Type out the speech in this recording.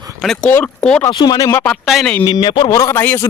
মানে ক'ত ক'ত আছোঁ মানে মই পাত্তাই নাই, মেপৰ ভৰসাত আহি আছোঁ।